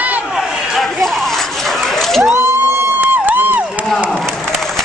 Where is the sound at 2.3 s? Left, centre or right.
Right.